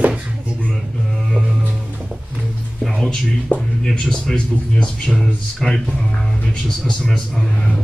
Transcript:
W ogóle na oczy, nie przez Facebook, nie przez Skype, a nie przez SMS, ale.